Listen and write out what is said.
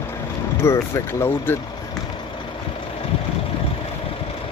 Perfect loaded.